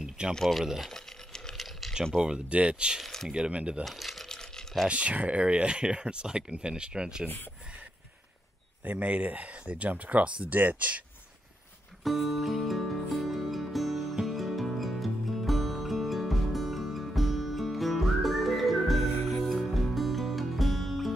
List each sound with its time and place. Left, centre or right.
0.3 s speech: centre
0.8 s a sound: centre
2.1 s speech: centre
3.0 s a sound: centre
3.3 s speech: centre
3.8 s coin: centre
4.3 s a sound: centre
4.8 s speech: right
8.8 s speech: right
12.0 s music: centre